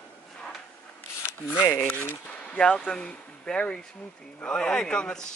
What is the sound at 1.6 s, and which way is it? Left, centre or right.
Speech, left.